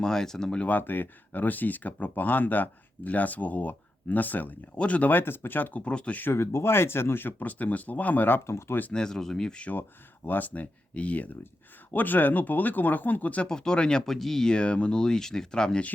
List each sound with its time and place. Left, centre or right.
0.0 s speech: centre
0.6 s speech: left
5.1 s speech: left
5.8 s speech: left
6.3 s speech: left
8.4 s speech: left
8.9 s speech: centre
10.2 s speech: left
11.9 s speech: left
13.5 s speech: centre
14.0 s speech: centre
14.5 s speech: left